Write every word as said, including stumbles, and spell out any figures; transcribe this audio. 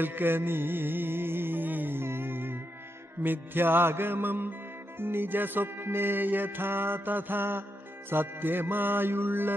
കേൾക്ക നീ. മിഥ്യാഗമം നിജസ്വപ്നേ യഥാ തഥാ സത്യമായുള്ള.